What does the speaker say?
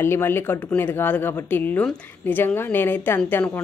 మళ్ళీ మళ్ళీ కట్టుకునేది కాదు కాబట్టి ఇల్లు. నిజంగా నేనైతే అంతే అనుకుంటున్నాను.